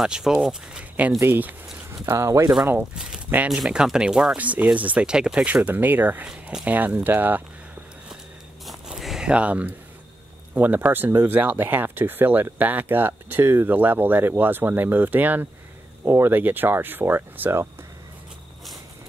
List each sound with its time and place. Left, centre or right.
0.0 s speech: centre
1.2 s speech: right
2.1 s speech: right
3.4 s speech: centre
4.4 s speech: centre
8.6 s a sound: centre
10.5 s speech: right
16.0 s speech: right